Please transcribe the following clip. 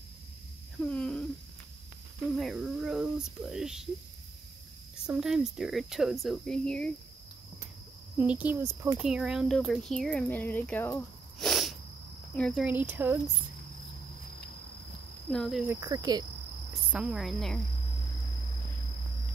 My rose bush. Sometimes there are toads over here. Nikki was poking around over here a minute ago. Are there any toads? No, there's a cricket somewhere in there.